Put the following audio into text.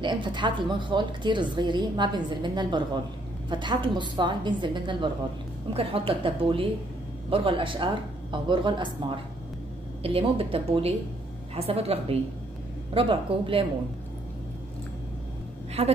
لأن فتحات المنخل كتير صغيرة ما بينزل منها البرغل، فتحات المصفاة بينزل منها البرغل. ممكن أحط للتبولة برغل أشقر أو برغل أسمر. الليمون بالتبولة حسب الرغبة. ربع كوب ليمون. حبة.